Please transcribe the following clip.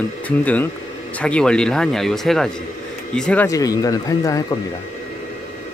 등등 자기 관리를 하냐, 요 세 가지. 이 세 가지를 인간은 판단할 겁니다.